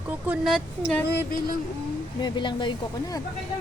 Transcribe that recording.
Coconut na. 9 lang, oh. 9 lang daw yung coconut.